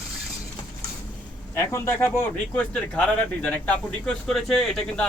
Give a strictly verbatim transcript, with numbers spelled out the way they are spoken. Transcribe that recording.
এখন দেখাবো রিকোয়েস্টের ঘাড়ারা ডিজাইন। একটা আপু রিকোয়েস্ট করেছে, এটা কিন্তু।